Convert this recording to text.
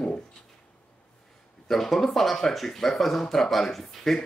Novo. Então, quando eu falar para ti que vai fazer um trabalho de